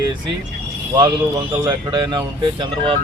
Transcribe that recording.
వేసి వాగులు వంకల్లో ఎక్కడైనా ఉంటే చంద్రబాబు.